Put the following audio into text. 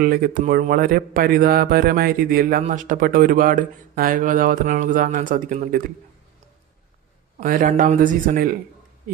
എത്തുമ്പോഴും വളരെ പരിതാപകരമായ രീതിയിൽ എല്ലാം നഷ്ടപ്പെട്ട ഒരുപാട് നായക കഥാപാത്രങ്ങൾ നമുക്ക് കാണാൻ സാധിക്കുന്നുണ്ട് ഇതിൽ. രണ്ടാമത്തെ സീസണിൽ.